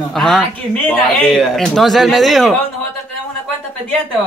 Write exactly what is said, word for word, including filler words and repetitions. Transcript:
Ajá. Ah, aquí, mira, ey. Entonces él me dijo. Nosotros tenemos una cuenta pendiente, ¿va?